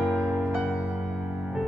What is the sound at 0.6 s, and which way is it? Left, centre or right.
Music, centre.